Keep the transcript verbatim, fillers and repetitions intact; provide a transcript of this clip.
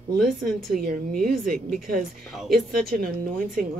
Listen to your music because Powerful. It's such an anointing.